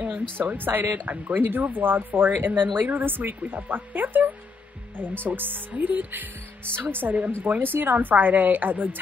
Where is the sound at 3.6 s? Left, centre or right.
Right.